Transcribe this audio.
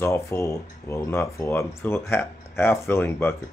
All full. Well, not full. I'm filling half filling bucket.